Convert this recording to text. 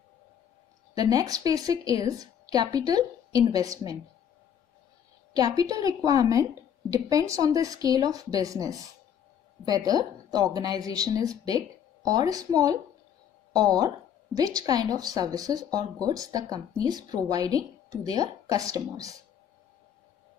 The next basic is capital investment. Capital requirement depends on the scale of business, whether the organization is big or small, or which kind of services or goods the company is providing to their customers.